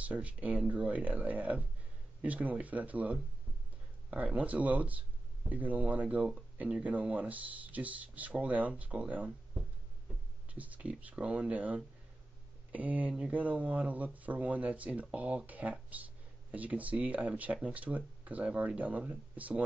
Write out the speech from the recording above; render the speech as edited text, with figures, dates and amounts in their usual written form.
Search Android as I have. You're just going to wait for that to load. Alright, once it loads, you're going to want to go and you're going to want to just scroll down, scroll down, just keep scrolling down, and you're going to want to look for one that's in all caps. As you can see, I have a check next to it because I've already downloaded it. It's the one.